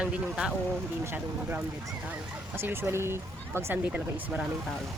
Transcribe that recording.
Lang din yung tao, hindi masyadong grounded sa tao. Kasi usually, pag Sunday talaga is maraming tao.